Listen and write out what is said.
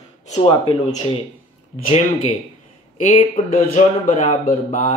શું આપેલો છે? જેમ કે એક ડઝન બરાબર 12.